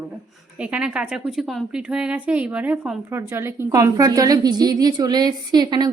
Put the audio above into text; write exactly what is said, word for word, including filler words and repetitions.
এখানে কাচাকুচি কমপ্লিট হয়ে গেছে। এইবারে কমফর্ট জলে কিন্তু কমফর্ট জলে ভিজিয়ে দিয়ে চলে এসেছি। এখানে।